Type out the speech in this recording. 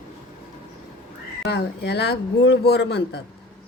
याला गुळबोर म्हणतात.